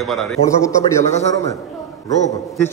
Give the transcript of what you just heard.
कौन सा कुत्ता बढ़िया लगा सारों में? रोक।